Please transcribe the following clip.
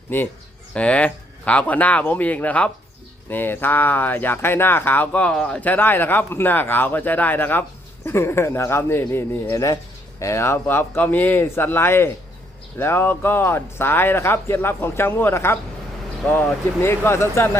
นี่แหมขาวกว่าหน้าผมอีกนะครับ นี่ถ้าอยากให้หน้าขาวก็ใช้ได้นะครับ หน้าขาวก็ใช้ได้นะครับ นะครับนี่นี่นี่เห็นไหมเห็นนะครับก็มีสันไล แล้วก็สายนะครับเคล็ดลับของช่างโมดนะครับ ก็คลิปนี้ก็สั้นๆนะ